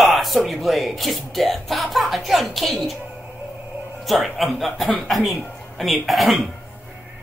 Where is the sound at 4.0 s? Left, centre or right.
Centre.